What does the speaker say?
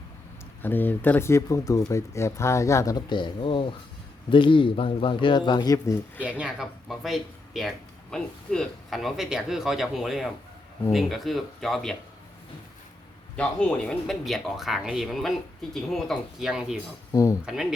อันนี้แต่ละคลิปลุงตู่ไปแอบถ่ายย่านแต่ละแตกโอ้เดลี่บางเทื่อบางคลิปนี่ แตกยากครับบั้งไฟแตกมันคือคันบั้งไฟแตกคือเขาจะหูเลยครับ หนึ่งก็คือจอเบียด เจาะหูนี่มันเบียดออกข้างไงทีมันที่จริงหูมันต้องเคียงทีครับ อืม คันมัน